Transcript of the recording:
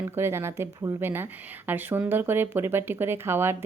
করে জানাতে ভুলবে না। আর সুন্দর করে পরিপাটি করে খাবার।